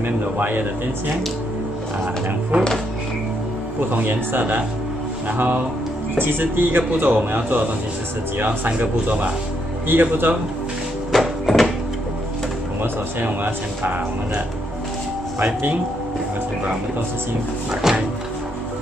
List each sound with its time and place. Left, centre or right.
0.4 s speech: right
2.5 s speech: right
3.9 s speech: right
6.1 s speech: right
9.8 s speech: right
11.1 s a sound: centre
12.8 s speech: right
15.3 s speech: right
17.8 s music: centre